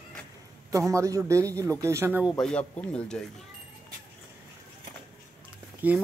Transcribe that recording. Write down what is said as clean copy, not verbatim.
तो हमारी जो डेयरी की लोकेशन है वो भाई आपको मिल जाएगी। कीमत।